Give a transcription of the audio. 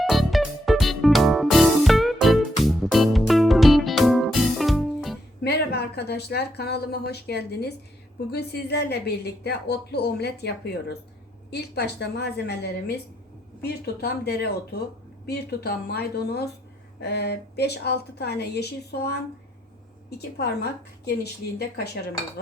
Merhaba arkadaşlar, kanalıma hoş geldiniz. Bugün sizlerle birlikte otlu omlet yapıyoruz. İlk başta malzemelerimiz bir tutam dereotu, bir tutam maydanoz, 5-6 tane yeşil soğan, 2 parmak genişliğinde kaşarımız var.